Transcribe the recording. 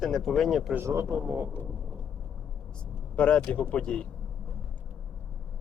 Не повинні при жодному перебігу подій.